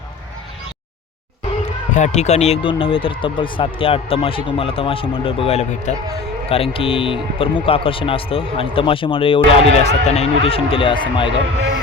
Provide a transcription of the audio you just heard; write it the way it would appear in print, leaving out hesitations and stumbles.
ह्या ठिकाणी एक दोन नव्हे तर तब्बल 7 ते 8 तमाशे तुम्हाला तमाशे मंडळ बघायला भेटतात, कारण की प्रमुख आकर्षण असतं आणि तमाशे मंडळ एवढे आलेले असतात, त्यांना इन्व्हिटेशन केले असतं मायगाव.